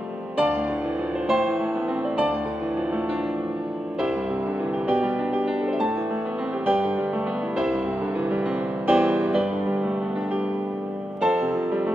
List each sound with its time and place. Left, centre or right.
8.8 s music: right
9.3 s music: centre